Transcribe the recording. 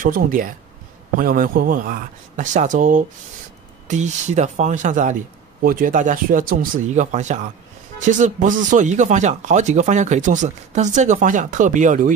说重点，朋友们会问啊，那下周低吸的方向在哪里？我觉得大家需要重视一个方向啊，其实不是说一个方向，好几个方向可以重视，但是这个方向特别要留意。